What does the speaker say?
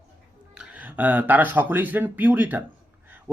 তারা সকলেই ছিলেন পিউরিটান।